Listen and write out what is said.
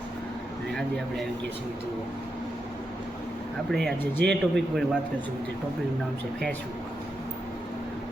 અને આજે આપણે આવી ગયા છીએ મિત્રો, આપણે આજે જે ટોપિક પર વાત કરીશું તે ટોપિકનું નામ છે ફેસબુક.